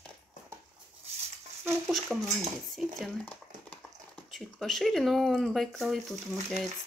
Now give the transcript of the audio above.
Ну, кошка молодец, видите, она чуть пошире, но он Байкал и тут умудряется.